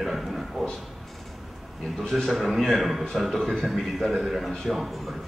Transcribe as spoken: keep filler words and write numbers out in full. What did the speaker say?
Alguna cosa. Y entonces se reunieron los altos jefes militares de la nación con